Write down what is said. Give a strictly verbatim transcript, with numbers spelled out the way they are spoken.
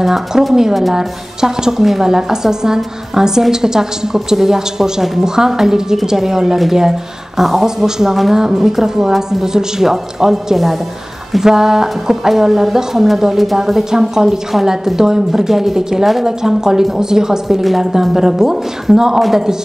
Quruq mevalar, chaqchuq mevalar, asosan semechka chaqishni ko'pchilik yaxshi ko'rishadi. Bu ham allergik jarayonlarga, og'iz bo'shlig'ini mikroflorasini buzilishiga olib keladi. Va ko'p ayollarda homiladorlik davrida kamqonlik holati doim birgalikda keladi va kamqonlikning o'ziga xos belgilaridan biri bu noodatiy.